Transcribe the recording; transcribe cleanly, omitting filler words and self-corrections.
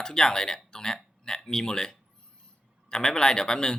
ทุกอย่างเลยเนี่ย ตรงเนี้ยเนี่ยมีหมดเลย แต่ไม่เป็นไร เดี๋ยวแป๊บนึง